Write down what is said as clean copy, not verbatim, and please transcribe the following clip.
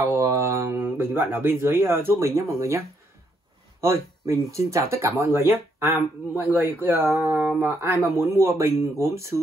Bình luận ở bên dưới giúp mình nhé mọi người nhé. Thôi mình xin chào tất cả mọi người nhé. Mọi người mà ai mà muốn mua bình gốm sứ.